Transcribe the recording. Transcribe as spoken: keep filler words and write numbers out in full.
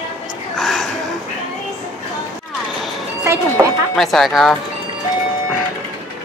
ใส่ถุงไหมคะ ไม่ใส่ครับ